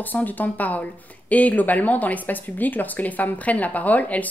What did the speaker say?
Du temps de parole. Et globalement, dans l'espace public, lorsque les femmes prennent la parole, elles